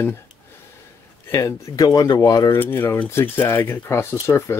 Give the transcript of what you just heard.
And go underwater, and, you know, and zigzag across the surface.